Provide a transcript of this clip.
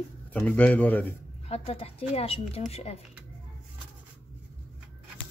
تعمل بقى إيه الورقة دي؟ حطها تحتيه عشان ما تعملش قافي.